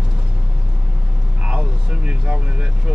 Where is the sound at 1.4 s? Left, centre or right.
Right.